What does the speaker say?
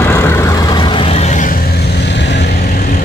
(no speech)